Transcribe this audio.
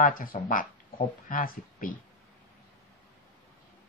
ราชสมบัติครบ 50 ปี